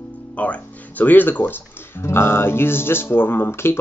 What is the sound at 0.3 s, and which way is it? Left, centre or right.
Speech, left.